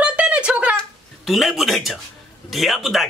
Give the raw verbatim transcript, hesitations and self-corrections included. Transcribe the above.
नहीं छै ओकरा। तू नहीं बुझै छ धिया पुता।